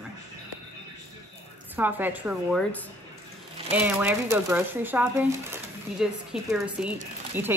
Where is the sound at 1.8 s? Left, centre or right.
Centre.